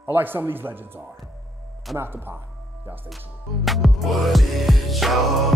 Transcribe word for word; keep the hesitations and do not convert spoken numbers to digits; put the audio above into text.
Or like some of these legends are. I'm out the pond. Y'all stay tuned. What is your